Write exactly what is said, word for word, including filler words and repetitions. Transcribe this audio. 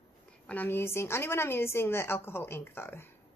When I'm using, only when I'm using the alcohol ink though.